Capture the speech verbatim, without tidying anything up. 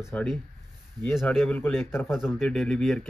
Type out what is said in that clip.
साड़ी, ये साड़ियाँ बिल्कुल एक तरफा चलती है डेली वियर के।